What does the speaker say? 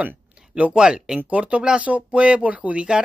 Lo cual en corto plazo puede perjudicar.